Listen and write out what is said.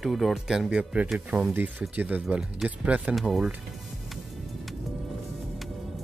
Two doors can be operated from these switches as well. Just press and hold.